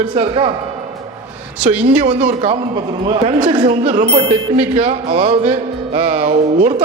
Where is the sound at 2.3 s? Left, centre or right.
Right.